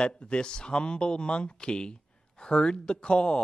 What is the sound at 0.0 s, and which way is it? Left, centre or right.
Speech, left.